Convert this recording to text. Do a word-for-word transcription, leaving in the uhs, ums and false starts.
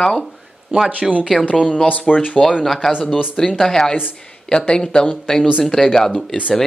Um ativo que entrou no nosso portfólio na casa dos trinta reais e até então tem nos entregado excelentes.